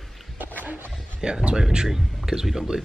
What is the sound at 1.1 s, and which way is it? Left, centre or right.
Speech, right.